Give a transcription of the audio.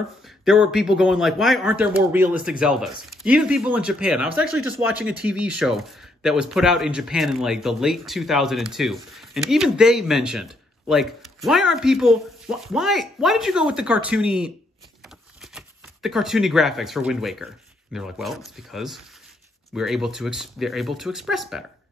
There were people going like, why aren't there more realistic Zeldas? Even people in Japan. I was actually just watching a TV show that was put out in Japan in like the late 2002. And even they mentioned, like, why aren't people, why did you go with the cartoony graphics for Wind Waker? And they're like, well, it's because they're able to express better.